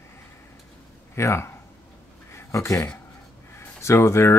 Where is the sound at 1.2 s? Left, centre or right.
Left.